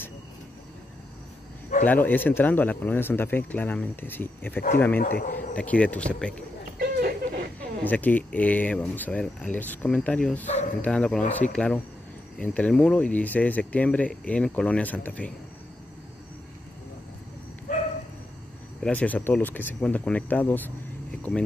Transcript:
Claro, es entrando a la colonia Santa Fe, claramente, sí, efectivamente, de aquí de Tuxtepec. Dice aquí, vamos a ver, a leer sus comentarios. Entrando a colonia, sí, claro, entre el muro y 16 de septiembre en Colonia Santa Fe. Gracias a todos los que se encuentran conectados.